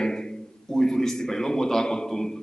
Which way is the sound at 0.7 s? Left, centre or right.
Centre.